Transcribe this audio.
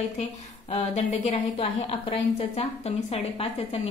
इथे दंडगेर आहे तो आहे 11 इंचाचा, तर मी 5.5 याचा.